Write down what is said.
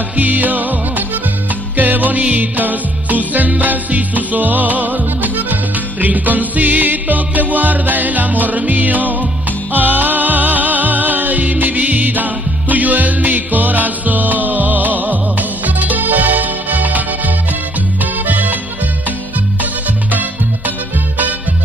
Bajío, qué bonitas sus hembras y su sol, rinconcito que guarda el amor mío. Ay, mi vida, tuyo es mi corazón.